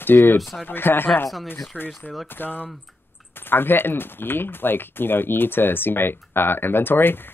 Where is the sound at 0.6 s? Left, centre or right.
Left.